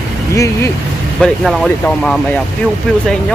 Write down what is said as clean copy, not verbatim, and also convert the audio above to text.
Yee. Balik na lang ulit ako mamaya. Pew pew sa inyo.